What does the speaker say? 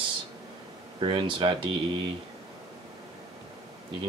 Bruins.de. You can